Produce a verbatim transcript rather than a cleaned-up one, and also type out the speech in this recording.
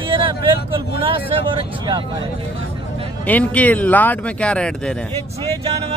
ये ना बिल्कुल मुनासिब और अच्छी ऑफर है। इनकी लाट में क्या रेट दे रहे हैं? ये छह जानवर।